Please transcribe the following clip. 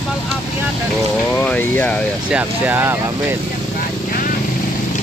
Oh iya, siap, siap, amin.